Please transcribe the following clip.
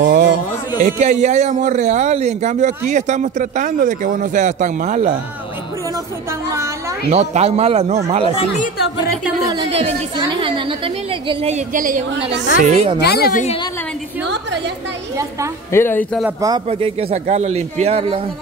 Es que allí hay amor real y en cambio aquí estamos tratando de que vos no seas tan mala. Pero yo no soy tan mala. No tan mala, no, mala sí. Ratito, por ratito. Estamos hablando de bendiciones, a Nano también ya le llegó una bendición. Sí, a Nano ya le va a llegar la bendición. No, pero ya está ahí. Ya está. Mira, ahí está la papa que hay que sacarla, limpiarla.